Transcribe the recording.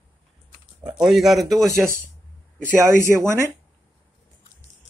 All you got to do is just, you see how easy it went in?